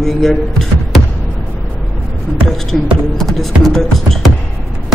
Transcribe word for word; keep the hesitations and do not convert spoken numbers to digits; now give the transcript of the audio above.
We get context into this context.